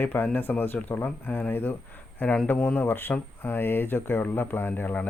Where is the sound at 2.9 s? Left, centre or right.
Left.